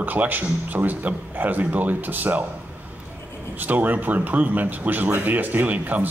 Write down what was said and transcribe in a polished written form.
Collection, so he has the ability to sell. Still room for improvement, which is where DSDLink comes